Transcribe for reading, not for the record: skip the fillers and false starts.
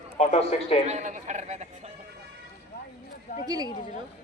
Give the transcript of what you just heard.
Under 16. কি লিখে দিয়েছিল?